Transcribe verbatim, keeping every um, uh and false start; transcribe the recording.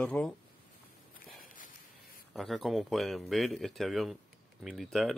Acá, como pueden ver, este avión militar.